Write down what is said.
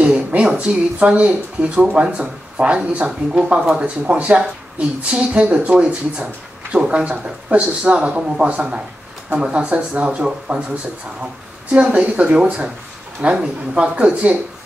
也没有基于专业提出完整法案影响评估报告的情况下，以7天的作业期程，就我刚讲的24号劳动部报上来，那么他30号就完成审查哦。这样的一个流程，难免引发各界。